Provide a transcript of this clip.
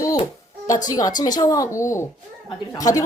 나 지금 아침에 샤워하고 바디.